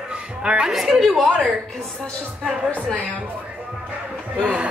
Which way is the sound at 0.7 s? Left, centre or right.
Centre.